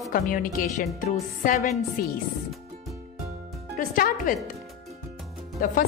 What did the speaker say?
Communication through 7 C's. To start with, the first